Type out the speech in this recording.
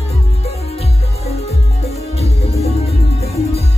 (no speech)